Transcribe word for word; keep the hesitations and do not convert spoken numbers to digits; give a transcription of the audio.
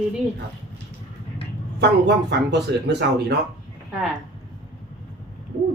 อยู่ดิ ครับ ฟังความฝันพอเสิร์ชเมื่อเช้านี้เนาะ ค่ะ